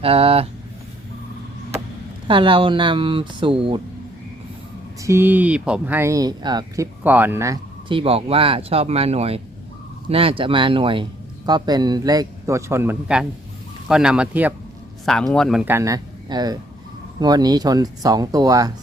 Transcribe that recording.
ถ้าเรานำสูตร ที่ผมให้คลิปก่อนนะ ที่บอกว่าชอบมาหน่วย น่าจะมาหน่วย ก็เป็นเลขตัวชนเหมือนกัน ก็นำมาเทียบ 3 งวดเหมือนกันนะ งวดนี้ชน 2 ตัว